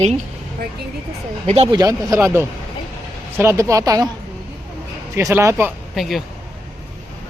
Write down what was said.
Parking dito, sir. May daan po dyan? Sarado. Sarado po ata, no? Sige, salamat po. Thank you.